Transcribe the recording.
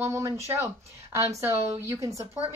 One-woman show. So you can support me.